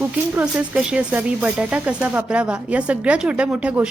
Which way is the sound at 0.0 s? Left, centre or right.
Right.